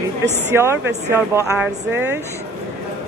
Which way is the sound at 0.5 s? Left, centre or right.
Centre.